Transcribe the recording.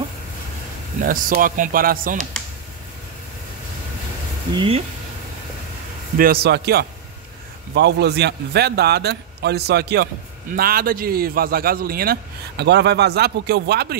Não é só a comparação, não. E veja só aqui, ó. Válvulazinha vedada. Olha só aqui, ó. Nada de vazar gasolina. Agora vai vazar porque eu vou abrir.